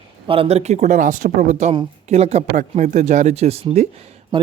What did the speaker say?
వారందరికీ కూడా రాష్ట్ర ప్రభుత్వం కీలక ప్రకటన అయితే జారీ చేసింది. మరి.